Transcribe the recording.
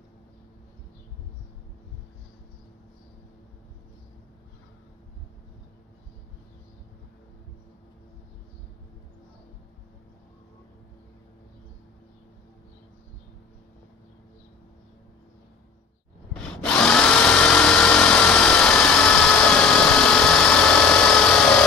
(no speech)